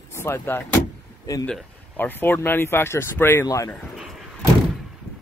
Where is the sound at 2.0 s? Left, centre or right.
Left.